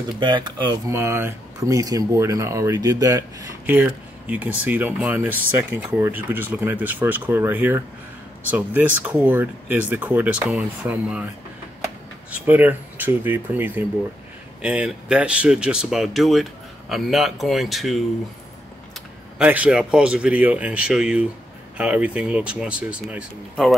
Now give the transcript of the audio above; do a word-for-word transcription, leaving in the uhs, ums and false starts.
The back of my Promethean board, and I already did that. Here you can see, don't mind this second cord, we're just looking at this first cord right here. So this cord is the cord that's going from my splitter to the Promethean board, and that should just about do it. I'm not going to, actually I'll pause the video and show you how everything looks once it's nice and neat. All right.